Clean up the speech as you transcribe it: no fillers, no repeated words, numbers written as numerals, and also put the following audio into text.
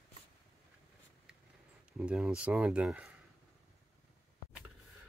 And down the side there.